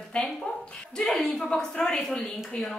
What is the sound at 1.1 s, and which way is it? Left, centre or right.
A woman's voice, centre.